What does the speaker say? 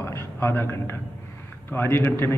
आधा घंटा। तो आधे घंटे में।